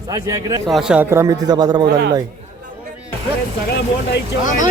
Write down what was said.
611 मेथीचा बाजारभाव झालेला आहे. सगळा.